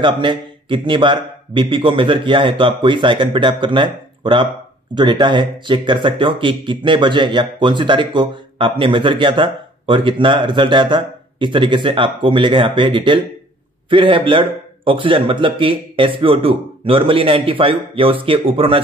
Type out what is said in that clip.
आपने कितनी बार बीपी को मेजर किया है, तो आपको इस आइकन पे टैप करना है और आप जो डेटा है चेक कर सकते हो कि कितने बजे या कौन सी तारीख को आपने मेजर किया था और कितना रिजल्ट आया था। इस तरीके से आपको मिलेगा यहाँ पे डिटेल। फिर है ब्लड ऑक्सीजन, मतलब कि SpO2 normally 95 या उसके ऊपर होना।